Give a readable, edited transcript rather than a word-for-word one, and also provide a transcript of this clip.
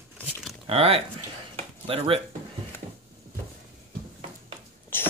All right, let it rip.